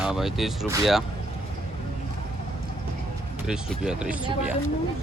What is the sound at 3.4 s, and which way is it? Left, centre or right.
Speech, centre.